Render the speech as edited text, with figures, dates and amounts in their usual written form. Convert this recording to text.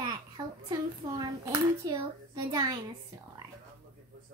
That helped him form into the dinosaur.